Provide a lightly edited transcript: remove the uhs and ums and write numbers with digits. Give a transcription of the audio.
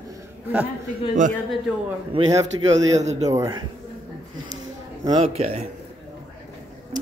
We have to go to the other door. We have to go to the other door. Okay.